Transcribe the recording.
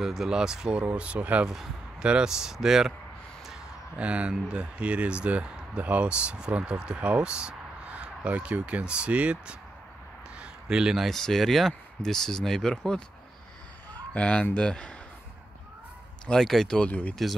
The last floor also have terrace there, and here is the house, front of the house, like you can see it. Really nice area. This is neighborhood, and like I told you, it is.